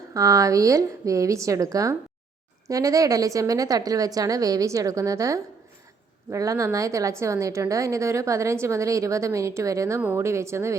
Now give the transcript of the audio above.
ആവിയിൽ വേവിച്ചെടുക്കാം. ഞാനിത് ഇഡലിച്ചെമ്പിന്റെ തട്ടിൽ വെച്ചാണ് വേവിച്ചെടുക്കുന്നത്. വെള്ളം നന്നായി തിളച്ച് വന്നിട്ടുണ്ട്. ഇനി ഇതൊരു 15 മുതൽ 20 മിനിറ്റ് വരെ ഒന്ന് മൂടി വെച്ചൊന്ന്.